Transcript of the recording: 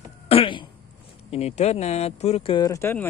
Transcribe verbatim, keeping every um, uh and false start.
Ini donat, burger, dan